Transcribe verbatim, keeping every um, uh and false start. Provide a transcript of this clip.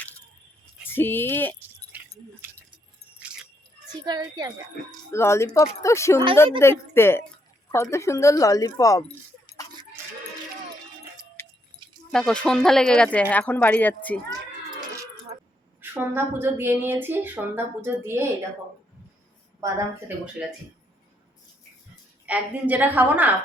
ছি। ছি করার কি আছে? ললিপপ তো সুন্দর দেখতে, কত সুন্দর ললিপপ। দেখো সন্ধ্যা লেগে গেছে, এখন বাড়ি যাচ্ছি। সন্ধ্যা পুজো দিয়ে নিয়েছি, সন্ধ্যা পুজো দিয়ে এই দেখো বাদাম খেতে বসে গেছি। একদিন যেটা খাবো না।